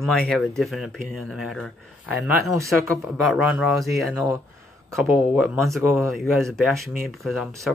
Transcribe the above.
Might have a different opinion on the matter. I'm not no suck up about Ronda Rousey. I know a couple months ago you guys bashing me because I'm suck.